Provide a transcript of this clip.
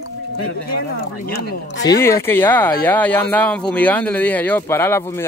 Sí, es que ya andaban fumigando, le dije yo, para la fumigación.